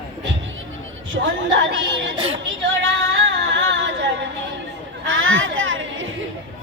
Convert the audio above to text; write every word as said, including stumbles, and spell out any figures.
সন্ধ্যাদির দুটি জোড়া আজ আর নেই, আজ আর নেই।